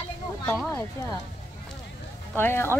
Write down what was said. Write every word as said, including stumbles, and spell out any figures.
To rồi chứ. Coi.